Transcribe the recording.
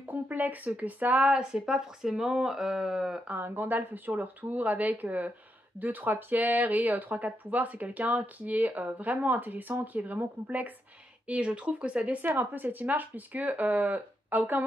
Complexe que ça, c'est pas forcément un Gandalf sur leur tour avec 2-3 pierres et 3-4 pouvoirs, c'est quelqu'un qui est vraiment intéressant, qui est vraiment complexe. Et je trouve que ça dessert un peu cette image puisque à aucun moment